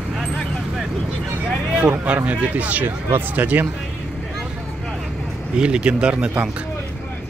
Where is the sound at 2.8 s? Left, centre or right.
Right.